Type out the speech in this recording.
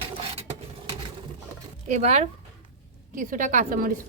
এবার কিছুটা কাঁচামরিচ।